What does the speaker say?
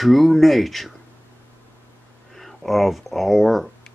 True nature of our